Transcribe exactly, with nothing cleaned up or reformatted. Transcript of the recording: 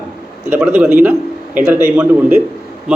இந்த படத்துக்கு வந்தீங்கன்னா என்டர்டைன்மெண்ட்டும் உண்டு.